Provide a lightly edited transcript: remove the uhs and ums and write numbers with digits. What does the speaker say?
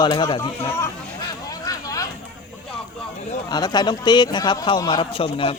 เลยครับแบบนี้นะ ทักทายน้องติ๊กนะครับ เข้ามารับชมนะครับ